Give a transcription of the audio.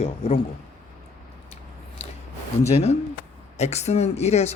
이런 거. 문제는 x는 1에서.